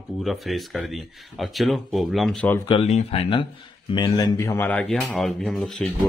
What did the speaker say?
पूरा फ्रेश कर दिए। और चलो प्रॉब्लम सॉल्व कर लिए final. Main line भी हमारा आ गया और भी हम लोग स्विच बोर्ड।